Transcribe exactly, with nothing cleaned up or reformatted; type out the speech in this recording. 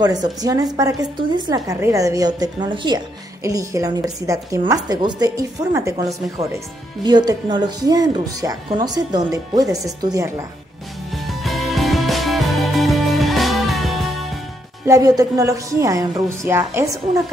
Mejores opciones para que estudies la carrera de biotecnología. Elige la universidad que más te guste y fórmate con los mejores. Biotecnología en Rusia. Conoce dónde puedes estudiarla. La biotecnología en Rusia es una